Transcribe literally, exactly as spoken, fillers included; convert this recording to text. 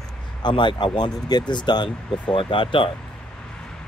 I'm like, I wanted to get this done before it got dark.